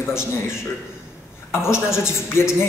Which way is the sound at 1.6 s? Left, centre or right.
Left.